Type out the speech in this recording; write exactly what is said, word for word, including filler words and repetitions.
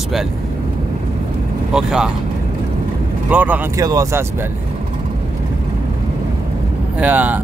Baali oka loo dhaqankeedu waa saas baali yaa.